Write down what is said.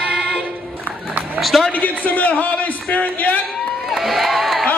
Starting to get some of that holiday spirit yet?